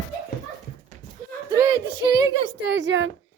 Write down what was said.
Dur, dışarıya göstereceğim.